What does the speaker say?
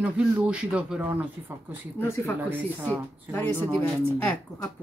Più lucido, però non si fa così. Non si fa così, sì, la resa è diversa. Ecco, appunto.